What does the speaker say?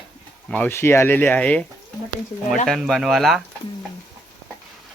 मावशी आलेली आहे मटन शिजवायला. मटन बनवायला.